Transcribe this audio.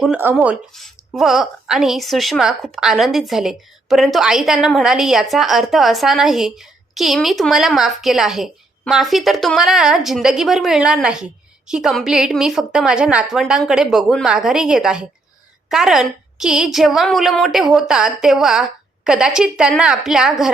अमोल व आणि सुषमा खूप आनंदित झाले. परंतु आई त्यांना म्हणाली, याचा अर्थ असा नाही की मी तुम्हाला माफ केलं आहे. माफी तर तुम्हाला जिंदगीभर मिळणार नाही. ही कंप्लीट मी फक्त माझ्या नातवंडांकडे बघून माघारी घेत आहे, कारण की जेव्हा मुलं मोठे होतात तेव्हा कदाचित त्यांना आपल्या घरात.